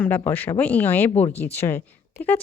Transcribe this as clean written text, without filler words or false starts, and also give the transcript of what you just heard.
আমরা বসাবো ইয়ে বর্গীচয়, ঠিক আছে?